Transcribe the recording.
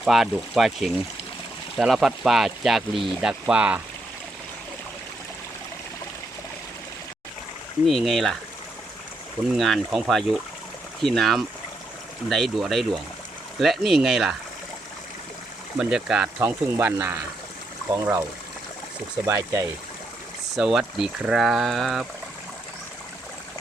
ปลาดุกปลาเข็ง สารพัดปลาจากหลีดักปลา นี่ไงล่ะ ผลงานของพายุที่น้ำไหลดัวไหลดวง และนี่ไงล่ะ บรรยากาศท้องทุ่งบ้านนาของเราสุขสบายใจ สวัสดีครับ